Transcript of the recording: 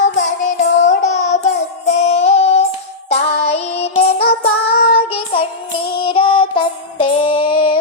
ಮನೆ ನೋಡ ಬಂದೆ, ತಾಯಿ ನೆನಪಾಗಿ ಕಣ್ಣೀರ ತಂದೆ.